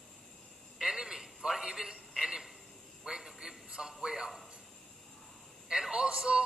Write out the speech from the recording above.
Enemy, for even enemy, going to give some way out. And also